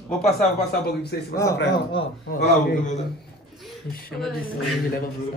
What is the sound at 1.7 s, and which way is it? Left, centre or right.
Speech, centre.